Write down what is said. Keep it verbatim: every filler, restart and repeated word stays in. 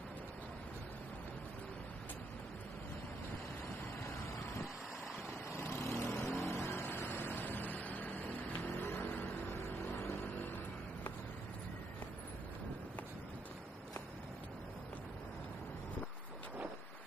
(no speech)